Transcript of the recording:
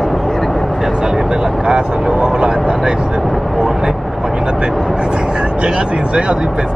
Y al salir de la casa, luego bajo la ventana y se pone, imagínate, llega sin cejas, sin pestañas.